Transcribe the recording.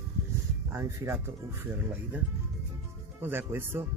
Ha infilato un fiorellino. Cos'è questo?